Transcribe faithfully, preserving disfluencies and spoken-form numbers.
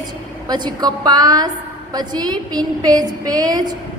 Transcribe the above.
પછી કપાસ, પછી pin page page.